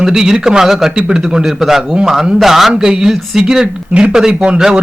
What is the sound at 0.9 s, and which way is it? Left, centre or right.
Speech, right.